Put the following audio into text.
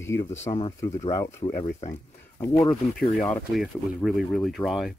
Heat of the summer, through the drought, through everything. I watered them periodically if it was really, really dry.